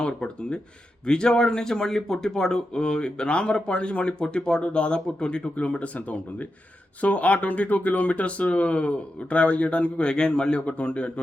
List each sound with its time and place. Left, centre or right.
0.0 s speech: left